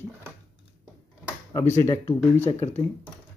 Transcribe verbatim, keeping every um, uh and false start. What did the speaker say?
अब इसे deck to पे भी चेक करते हैं।